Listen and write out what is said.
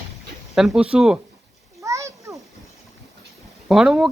તને પૂછું, ભણવું.